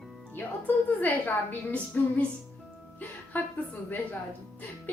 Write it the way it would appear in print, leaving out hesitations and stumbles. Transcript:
Diye atıldı Zehra bilmiş bilmiş. Haklısın Zehracığım.